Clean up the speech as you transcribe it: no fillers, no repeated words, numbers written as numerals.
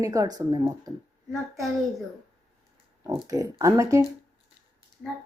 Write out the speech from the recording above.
ఎన్ని కార్డ్స్ ఉన్నాయి మొత్తం? నాకు తెలీదు. ఓకే, అన్నకి? నాకు.